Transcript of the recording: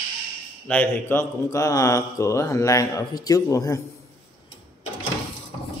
Đây thì cũng có cửa hành lang ở phía trước luôn ha.